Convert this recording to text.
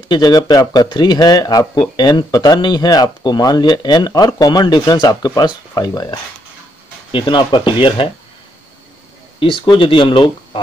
की जगह पे आपका 3 है, आपको n पता नहीं है, आपको मान लिया n और कॉमन डिफरेंस आपके पास 5 आया है। इतना आपका क्लियर है। इसको यदि हम लोग